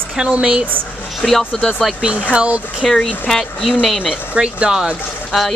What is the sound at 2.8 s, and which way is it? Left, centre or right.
Speech, centre.